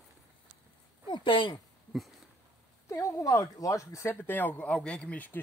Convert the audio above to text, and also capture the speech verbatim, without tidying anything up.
Não tenho. Tem alguma, lógico que sempre tem alguém que me que